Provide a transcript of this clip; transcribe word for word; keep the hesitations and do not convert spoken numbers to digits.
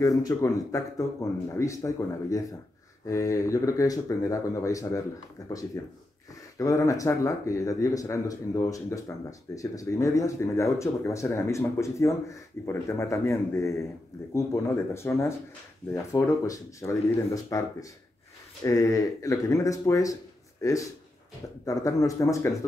Que ver mucho con el tacto, con la vista y con la belleza. Eh, yo creo que sorprenderá cuando vayáis a verla, la exposición. Luego dará una charla, que ya digo que será en dos, en dos, en dos tandas, de siete a siete y media, siete y media a ocho, porque va a ser en la misma exposición y por el tema también de, de cupo, ¿no?, de personas, de aforo, pues se va a dividir en dos partes. Eh, lo que viene después es tratar unos temas que a nosotros